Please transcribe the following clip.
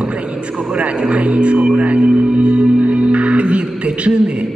Українського радіо. Українського радіо. Від Тичини.